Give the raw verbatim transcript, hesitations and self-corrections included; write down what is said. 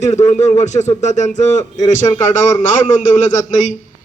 दीड दोन दोन वर्ष सुद्धा त्यांचं रेशन कार्डावर नाव नोंदवलं जात नाही.